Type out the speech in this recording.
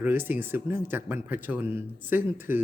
หรือสิ่งสืบเนื่องจากบรรพชน ซึ่งถือ